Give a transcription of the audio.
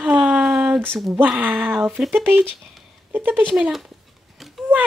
Hugs. Wow. Flip the page. Flip the page, my love.